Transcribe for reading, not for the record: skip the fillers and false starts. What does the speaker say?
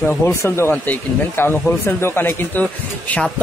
wholesale দোকান থেকে কিনবেন, কারণ হোলসেল দোকানে কিন্তু 7